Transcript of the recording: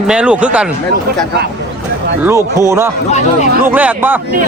แม่ลูกคือกัน แม่ลูกคือกันครับ ลูกผู้เนาะลูกแรกปะ